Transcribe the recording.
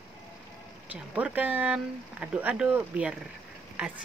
Campurkan, aduk-aduk biar asin.